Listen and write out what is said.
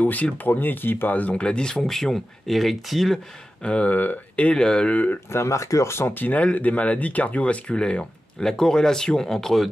Aussi le premier qui y passe. Donc la dysfonction érectile est un marqueur sentinelle des maladies cardiovasculaires. La corrélation entre